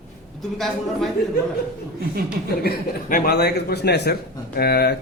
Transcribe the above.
तुम्ही काय बोलणार माहिती आहे तुम्हाला? नाही, माझा एकच प्रश्न आहे सर.